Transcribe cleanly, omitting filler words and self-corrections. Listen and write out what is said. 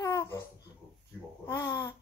Zastupnik od bilo koje.